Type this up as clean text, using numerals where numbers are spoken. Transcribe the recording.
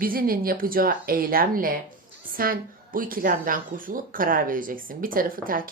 Birinin yapacağı eylemle sen bu ikilemden kurtulup karar vereceksin. Bir tarafı terk